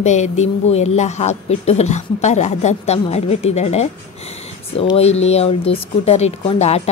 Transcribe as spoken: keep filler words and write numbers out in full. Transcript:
ದಿಂಬು ಎಲ್ಲ ಹಾಕಿಬಿಟ್ಟು ರಂಪ ರಾದಂತ ಮಾಡಿಬಿಟ್ಟಿದ್ದಾಳೆ. ಸೊ ಇಲ್ಲಿ ಅವಳದು ಸ್ಕೂಟರ್ ಇಟ್ಕೊಂಡು ಆಟ.